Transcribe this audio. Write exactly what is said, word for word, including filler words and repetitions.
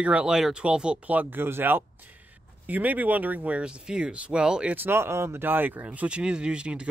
Cigarette lighter twelve volt plug goes out. You may be wondering, where's the fuse? Well, it's not on the diagrams. What you need to do is you need to go